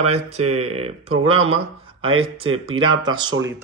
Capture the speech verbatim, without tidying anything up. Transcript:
A este programa, a este pirata solitario.